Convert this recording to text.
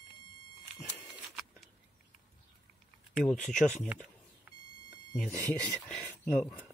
И вот сейчас нет. Нет, есть. Ну,